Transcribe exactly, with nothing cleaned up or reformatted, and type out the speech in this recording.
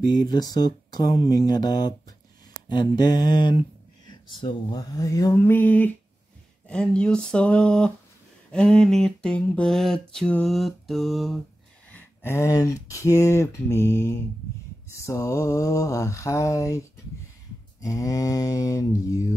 Be the so coming up, and then so why you me and you saw anything but you do and keep me so high and you.